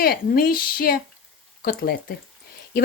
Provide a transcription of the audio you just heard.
Нижче котлети. І